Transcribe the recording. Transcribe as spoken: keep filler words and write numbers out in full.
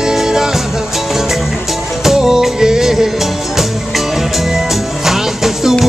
Oh yeah. I guess the